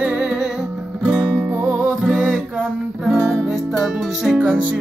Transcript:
Podré cantar esta dulce canción.